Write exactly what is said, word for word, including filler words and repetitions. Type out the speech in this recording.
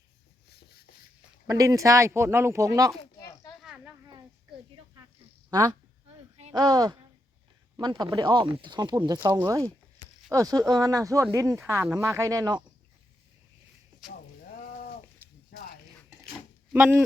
มันดินทรายโพดเนาะลุงพงเนาะ แก้มเตอถ่านแล้วหาเกิดอยู่ดอกพักค่ะ ฮะ เออ เออ มันผับบ่ได้อ้อมทองพุ่นจะซองเอ้ยเออซื้อเออนะส่วนดินถ่านน่ะมาใครแน่เนาะมัน